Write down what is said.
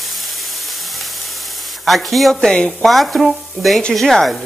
Aqui eu tenho 4 dentes de alho.